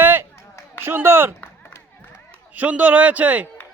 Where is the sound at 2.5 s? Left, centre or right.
Centre.